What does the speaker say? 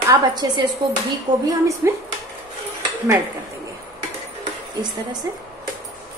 अब अच्छे से इसको घी को भी हम इसमें मेल्ट कर देंगे इस तरह से।